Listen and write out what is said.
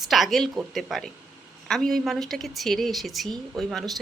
Struggle করতে পারে। আমি ওই মানুষটাকে ছেড়ে এসেছি, ওই মানুষটা।